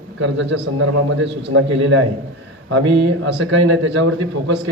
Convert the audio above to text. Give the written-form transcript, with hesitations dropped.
कर्जाच्या संदर्भामध्ये सूचना केलेल्या आहे. आम्ही असं काही नाही, त्याच्यावरती फोकस.